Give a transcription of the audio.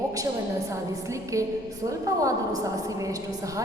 ಮೋಕ್ಷವನ್ನು ಸಾಧಿಸಲಿಕ್ಕೆ ಸ್ವಲ್ಪವಾದರೂ ಸಾಸಿವೆಯಷ್ಟು ಸಹಾಯ.